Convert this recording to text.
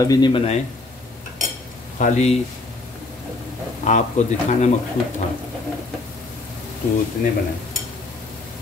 भी नहीं बनाए, खाली आपको दिखाना मकसूद था तो इतने बनाए।